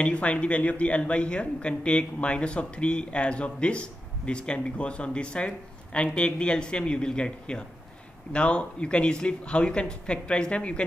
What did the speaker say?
You find the value of the Ly here? You can take minus of 3 as of this. This can be goes on this side and take the LCM, you will get here. Now you can easily, how you can factorize them? You can